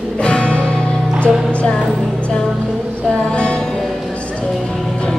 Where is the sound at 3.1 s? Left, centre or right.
Left.